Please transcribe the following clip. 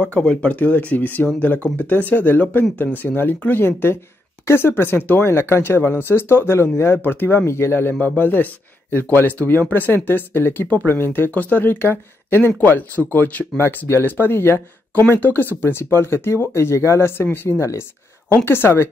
A cabo el partido de exhibición de la competencia del Open Internacional Incluyente que se presentó en la cancha de baloncesto de la Unidad Deportiva Miguel Alemán Valdés, el cual estuvieron presentes el equipo proveniente de Costa Rica, en el cual su coach Max Viales Padilla comentó que su principal objetivo es llegar a las semifinales, aunque sabe.